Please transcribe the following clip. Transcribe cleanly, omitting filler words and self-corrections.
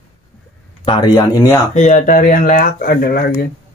Tarian ini ya? Iya, tarian leak ada lagi.